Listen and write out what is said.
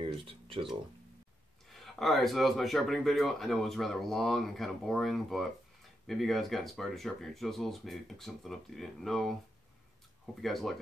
Used chisel. Alright, so that was my sharpening video. I know it was rather long and kind of boring, but maybe you guys got inspired to sharpen your chisels. Maybe pick something up that you didn't know. Hope you guys liked it.